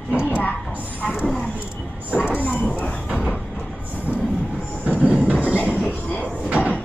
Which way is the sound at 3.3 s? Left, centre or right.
Left.